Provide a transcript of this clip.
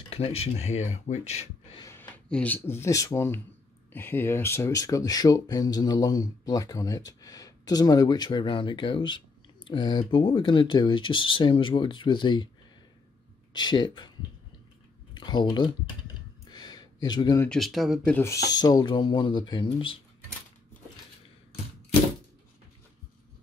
Connection here, which is this one here. So it's got the short pins and the long black on it. Doesn't matter which way round it goes. But what we're going to do is just the same as what we did with the chip holder, is we're going to just have a bit of solder on one of the pins.